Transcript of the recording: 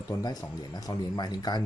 ตนได้2เหรียญนะ2เหรียญหมายถึงการ